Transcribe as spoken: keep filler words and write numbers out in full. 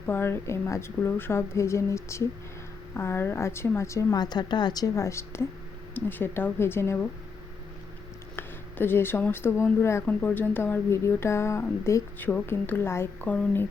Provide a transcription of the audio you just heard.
পর এই মাছগুলোও সব ভেজে নিচ্ছি। আর আছে মাছের মাথাটা আছে ভাজতে, সেটাও ভেজে নেব। তো যে সমস্ত বন্ধুরা এখন পর্যন্ত আমার ভিডিওটা দেখছো কিন্তু লাইক করোনি।